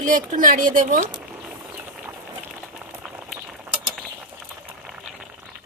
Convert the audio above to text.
একটু নাড়িয়ে দেব।